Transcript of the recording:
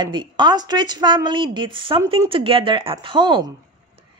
The ostrich family did something together at home.